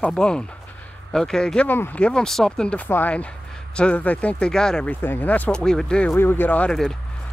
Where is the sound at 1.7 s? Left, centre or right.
Left.